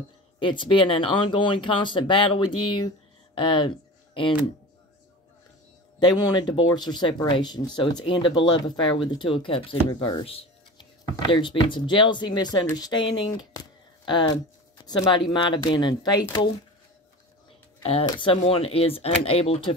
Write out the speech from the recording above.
It's been an ongoing, constant battle with you, and they want a divorce or separation. So it's end of a love affair with the Two of Cups in reverse. There's been some jealousy, misunderstanding. Somebody might have been unfaithful. Someone is unable to